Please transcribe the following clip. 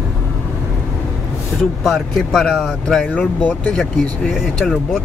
Es un parque para traer los botes y aquí se echan los botes.